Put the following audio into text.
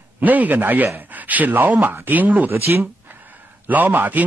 那个男人是老马丁·路德·金。老马丁。